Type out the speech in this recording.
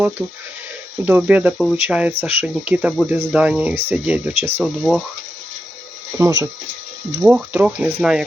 До обіду виходить, що Нікіта буде з Данією сидіти до часов 2. Може, 2, 3, не знаю.